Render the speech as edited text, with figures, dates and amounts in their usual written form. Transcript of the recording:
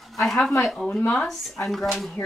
I have my own moss I'm growing here.